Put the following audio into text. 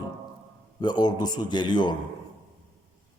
ve ordusu geliyor.